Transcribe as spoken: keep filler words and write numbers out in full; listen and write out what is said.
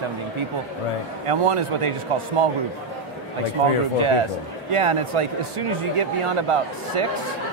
seventeen people. Right. And one is what they just call small group, like, small Like three or four group jazz. people. Yeah, and it's like as soon as you get beyond about six,